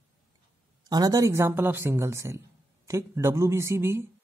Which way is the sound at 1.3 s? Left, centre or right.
Right.